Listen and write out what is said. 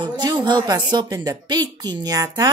You help us open the big piñata.